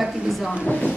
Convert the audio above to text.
Aktivizohen.